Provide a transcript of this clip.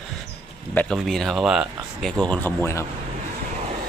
แบตก็ไม่มีนะครับ เพราะว่าแกกลัวคนขโมยครับ